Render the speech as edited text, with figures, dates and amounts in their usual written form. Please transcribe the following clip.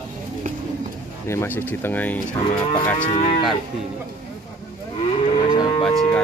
Ini masih ditengahi sama Pak Kaji Kardi ini. Ditengahi sama Pak Haji.